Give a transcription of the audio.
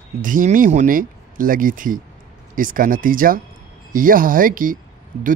धीमी होने लगी थी। इसका नतीजा यह है कि।